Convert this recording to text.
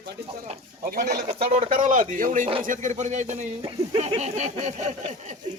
अहो, पाटील, चढवड करायला आधी. एवढं इकडे शेतकरी परत यायचं नाही.